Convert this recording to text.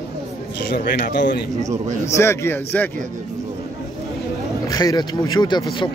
42 عطاوني. 42. زاكية زاكية. الخيرات موجودة في السوق.